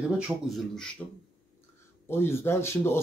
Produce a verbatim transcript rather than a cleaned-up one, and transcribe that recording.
Çok üzülmüştüm. O yüzden şimdi o